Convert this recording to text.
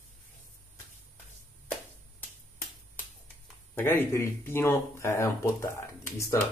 Magari per il pino è un po' tardi, vista la